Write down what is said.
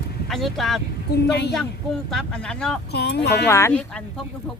อันนี้ก็ กุ้ง ต้มยำกุ้งตับอันนั้นเนาะ ของ ของหวาน อันพกพก